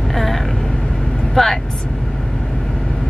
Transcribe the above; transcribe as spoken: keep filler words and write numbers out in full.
Um, but